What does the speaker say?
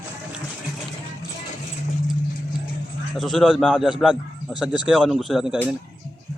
Sa susunod mga ka-Just Vlog, mag-suggest kayo kung anong gusto natin kainin.